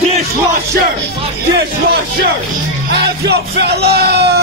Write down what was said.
Dishwasher! Dishwasher! Let's go, fellas!